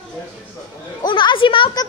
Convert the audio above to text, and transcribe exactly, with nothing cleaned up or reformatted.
Онази малка.